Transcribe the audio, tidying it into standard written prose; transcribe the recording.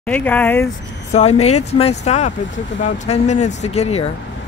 Hey guys, so I made it to my stop. It took about 10 minutes to get here.